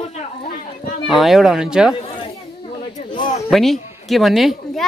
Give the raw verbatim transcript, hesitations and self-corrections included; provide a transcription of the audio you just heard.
एउटा हुनुहुन्छ बहिनी, के भन्ने?